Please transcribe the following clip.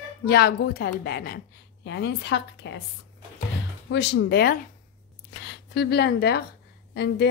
ياغو تاع البنان، يعني نسحق كاس. واش ندير في ال blender؟ ندير.